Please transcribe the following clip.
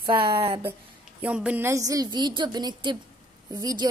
ف يوم بننزل فيديو بنكتب فيديو.